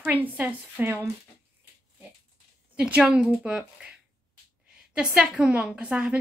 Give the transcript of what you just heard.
Princess film, The Jungle Book. The second one, because I haven't